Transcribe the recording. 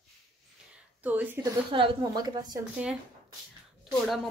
तो इसकी तबीयत ख़राब है तो मम्मा के पास चलते हैं थोड़ा।